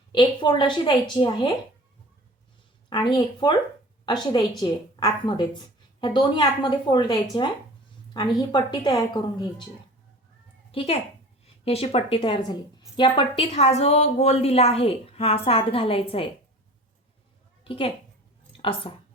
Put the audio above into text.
एक फोल्ड अशी द्यायची आहे आणि एक फोल्ड अशी द्यायची आहे आतमध्येच. ह्या दोन्ही आतमध्ये फोल्ड द्यायचे आहे आणि ही पट्टी तयार करून घ्यायची आहे. ठीक आहे, ही अशी पट्टी तयार झाली. या पट्टीत हा जो गोल दिला आहे हा असा आत घालायचा आहे. ठीक आहे, असा.